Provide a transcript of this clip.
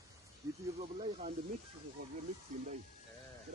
Itirire bulayi khandi mix, khukholere mix indayi.